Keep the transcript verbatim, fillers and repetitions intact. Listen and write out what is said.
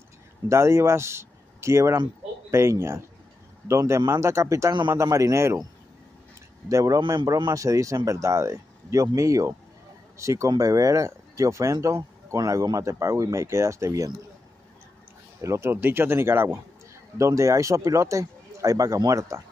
Dádivas quiebran peñas. Donde manda capitán no manda marinero. De broma en broma se dicen verdades. Dios mío, si con beber te ofendo, con la goma te pago y me quedaste viendo. El otro dicho de Nicaragua. Donde hay sopilote, hay vaca muerta.